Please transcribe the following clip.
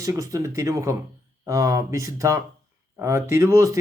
യേശുക്രിസ്തുവിന്റെ തിരുമുഖം വിശുദ്ധ തിരുവോസ്തി.